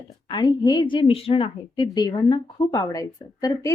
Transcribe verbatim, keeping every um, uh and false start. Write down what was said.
आणि हे जे मिश्रण आहे ते देवांना खूप आवडायचं, तर ते.